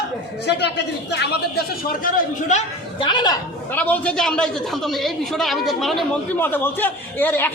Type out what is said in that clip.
সেটা একটা জিনিস। তো আমাদের দেশের সরকারও এই বিষয়টা জানে না, তারা বলছে যে আমরা এই যে জানতাম না এই বিষয়টা। আমি দেখ, মাননীয় মন্ত্রী মহোদয় বলছে এর।